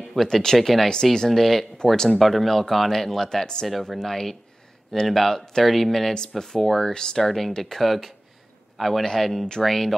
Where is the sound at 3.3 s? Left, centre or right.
Centre.